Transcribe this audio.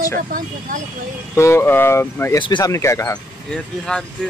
अच्छा, तो एसपी साहब ने क्या कहा? एसपी साहब।